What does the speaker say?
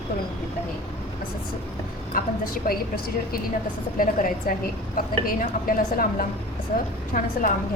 करून घेत आहे. असंच आपण जशी पहिली प्रोसिजर केली ना, तसंच आपल्याला करायचं आहे. फक्त हे ना आपल्याला असं लांब लांब, असं छान असं लांब.